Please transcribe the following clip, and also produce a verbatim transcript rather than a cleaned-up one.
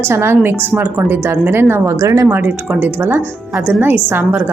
ಚೆನ್ನಾಗಿ ಮಿಕ್ಸ್ ಮಾಡ್ಕೊಂಡಿದ್ದಾದಮೇಲೆ ನಾವು ಒಗ್ಗರಣೆ ಮಾಡಿ ಇಟ್ಕೊಂಡಿದ್ವಲ್ಲ, ಅದನ್ನು ಈ ಸಾಂಬಾರ್ಗೆ.